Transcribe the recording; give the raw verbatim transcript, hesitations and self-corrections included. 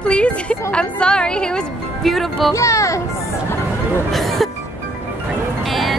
Please? I'm sorry, it was beautiful. Yes. And